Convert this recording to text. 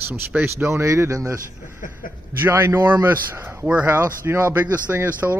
Some space donated in this ginormous warehouse. Do you know how big this thing is total?